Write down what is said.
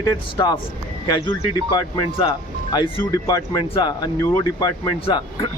Staff, casualty डिपार्टमेंटचा, ICU डिपार्टमेंटचा आणि neuro डिपार्टमेंटचा.